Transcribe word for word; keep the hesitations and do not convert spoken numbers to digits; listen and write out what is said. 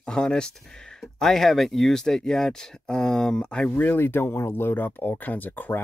honest, I haven't used it yet. Um, I really don't want to load up all kinds of crap.